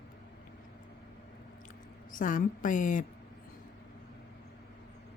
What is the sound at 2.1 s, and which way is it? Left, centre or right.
Speech, left.